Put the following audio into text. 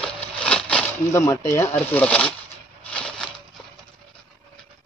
இந்த மட்டையை அறுத்து விட போகிறேன்.